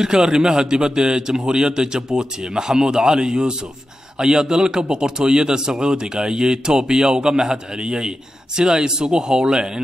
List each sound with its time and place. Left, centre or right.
0.0 s a man's voice: right